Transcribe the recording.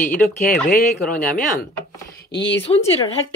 이렇게 왜 그러냐면 이 손질을 할